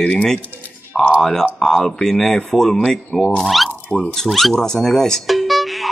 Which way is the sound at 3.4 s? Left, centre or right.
Centre.